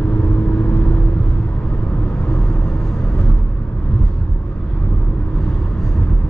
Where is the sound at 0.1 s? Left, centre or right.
Left.